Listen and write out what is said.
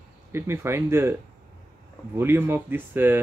Let me find the volume of this